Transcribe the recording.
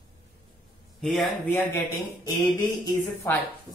Here we are getting AB is 5.